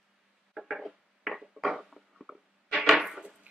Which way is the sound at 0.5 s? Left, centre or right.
Centre.